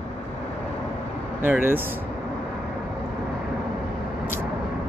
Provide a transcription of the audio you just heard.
There it is.